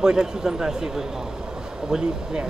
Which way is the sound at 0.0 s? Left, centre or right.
Centre.